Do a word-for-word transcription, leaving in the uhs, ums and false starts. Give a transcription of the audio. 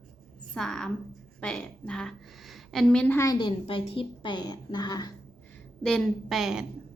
สาม แปด นะคะ แอดมินให้เด่นไปที่ แปด นะคะ เด่น แปด